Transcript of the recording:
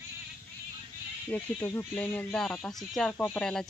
एक इथं झोपले आणि एक दारात. असे चार कोपऱ्याला.